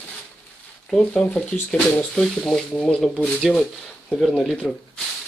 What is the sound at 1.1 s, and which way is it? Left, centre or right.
Speech, left.